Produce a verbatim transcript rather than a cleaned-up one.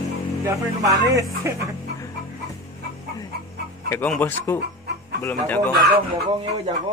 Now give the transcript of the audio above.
Jamin manis. Jagong bosku, belum jagong. Jagong, jagong, yuk, jagong.